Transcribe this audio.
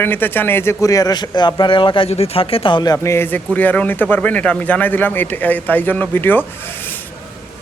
নিতে চান, এই যে কুরিয়ারের আপনার এলাকায় যদি থাকে তাহলে আপনি এই যে কুরিয়ারেও নিতে পারবেন, এটা আমি জানাই দিলাম। এটা তাই জন্য ভিডিও।